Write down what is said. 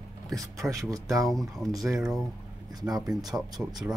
This pressure was down on zero. It's now been topped up to the